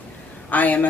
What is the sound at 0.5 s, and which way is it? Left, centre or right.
Speech, left.